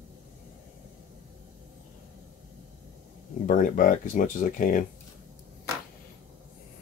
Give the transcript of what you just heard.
Burn it back as much as I can.